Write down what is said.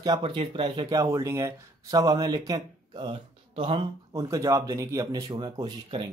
क्या purchase price है, क्या होल्डिंग है, सब हमें लिखें तो हम उनको जवाब देने की अपने शो में कोशिश करेंगे।